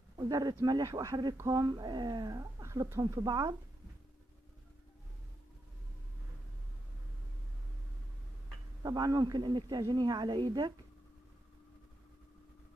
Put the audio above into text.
وذرة ملح، وأحركهم أخلطهم في بعض. طبعا ممكن إنك تعجنيها على إيدك.